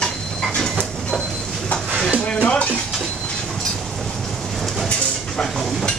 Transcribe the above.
Flame on.